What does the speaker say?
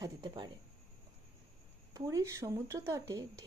দিতে পারে। পুরীর সমুদ্র তটে।